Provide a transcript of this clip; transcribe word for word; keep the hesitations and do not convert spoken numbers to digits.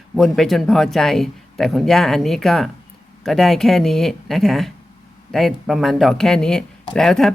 วนไปจนพอใจ แต่ของย่าอันนี้ก็ ก็ได้แค่นี้นะคะ ได้ประมาณดอกแค่นี้ แล้วถ้า